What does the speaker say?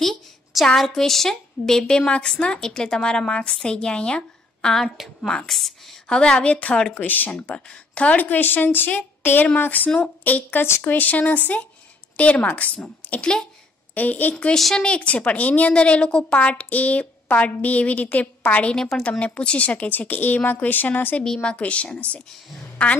ચાર ક્વેશ્ચન 2-2 માર્ક્સના, એટલે તમારા માર્ક્સ થઈ ગયા અહીંયા 8 માર્ક્સ. હવે આવીએ થર્ડ ક્વેશ્ચન પર. થર્ડ ક્વેશ્ચન છે 13 માર્ક્સનું, એક જ ક્વેશ્ચન હશે 13 માર્ક્સનું. એટલે એ ક્વેશ્ચન એક છે, પણ એની અંદર એ લોકો પાર્ટ એ, પાર્ટ બી એવી રીતે પાડીને પણ તમને પૂછી શકે છે કે એમાં ક્વેશ્ચન હશે, બીમાં ક્વેશ્ચન હશે. આની.